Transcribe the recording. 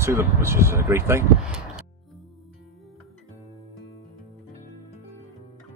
To them, which is a great thing.